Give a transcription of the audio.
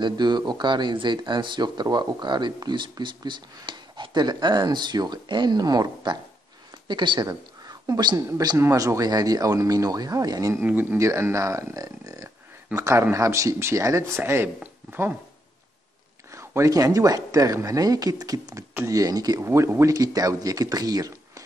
2 au carré زائد 1 sur 3 au carré plus plus plus حتى ل 1 sur n مربع، ياك الشباب؟ وباش نماجوري هذه أو نمينوريها، يعني ندير ان نقارنها بشي عدد صعيب، مفهوم؟ ولكن عندي واحد ال terme هنايا كيتبدل، يعني هو اللي كيتعاود ليا، كيتغير.